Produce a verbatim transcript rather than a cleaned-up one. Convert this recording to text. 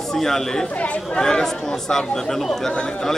Signaler les responsables de Benno Bokk Yaakaar nekk dans.